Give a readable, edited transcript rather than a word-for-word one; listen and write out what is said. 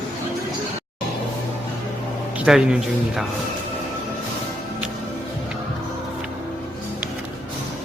기다리는 중입니다.